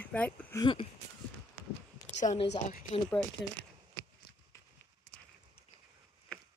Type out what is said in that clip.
Right? Sun is actually kind of bright today.